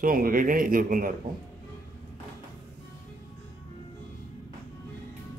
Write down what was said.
So உங்கள் guideline இது வரைக்கும் தான் இருக்கும்.